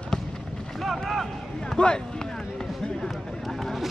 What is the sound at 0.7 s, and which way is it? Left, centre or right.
Boat, centre.